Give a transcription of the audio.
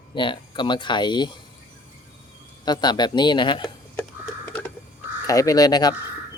เนี่ยก็มาไข ลักษณะแบบนี้นะฮะ ไขไปเลยนะครับ